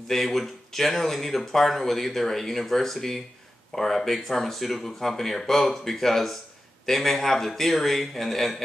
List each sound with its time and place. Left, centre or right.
0.1 s speech: centre